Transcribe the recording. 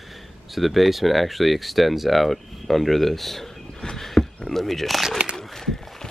So the basement actually extends out under this. And let me just show you.